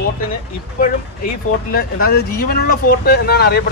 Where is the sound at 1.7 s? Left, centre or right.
Left.